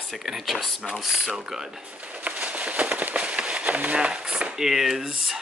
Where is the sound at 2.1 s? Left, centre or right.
Right.